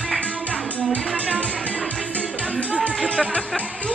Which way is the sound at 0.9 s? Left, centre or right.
Left.